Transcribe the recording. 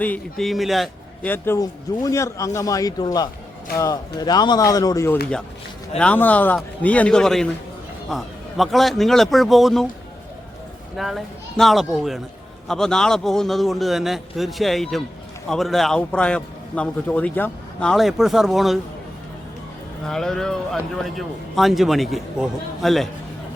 ടീമിലെ ഏറ്റവും ജൂനിയർ അംഗമായിട്ടുള്ള രാമനാഥനോട് ചോദിക്കാം. രാമനാഥ, നീ എന്ത് പറയുന്നു? ആ മക്കളെ, നിങ്ങൾ എപ്പോഴും പോകുന്നു? നാളെ പോവുകയാണ്. അപ്പോൾ നാളെ പോകുന്നത് കൊണ്ട് തന്നെ തീർച്ചയായിട്ടും അവരുടെ അഭിപ്രായം നമുക്ക് ചോദിക്കാം. നാളെ എപ്പോഴും സാർ പോണത്? നാളെ ഒരു 5 മണിക്ക് പോകും. 5 മണിക്ക് പോകും അല്ലേ?